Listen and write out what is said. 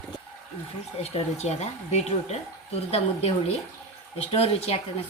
Friends, ಎಷ್ಟೋ ರುಚಿಯಾದ beetroot ತುರಿದ ಮುದ್ದೆ ಹುಳಿ ಎಷ್ಟೋ ರುಚಿ ಆಗ್ತದೆ.